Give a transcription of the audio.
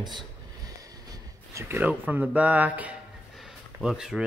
Check it out from the back. Looks really